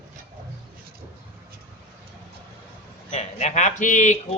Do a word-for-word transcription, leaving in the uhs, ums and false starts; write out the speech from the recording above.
นะครับที่ครู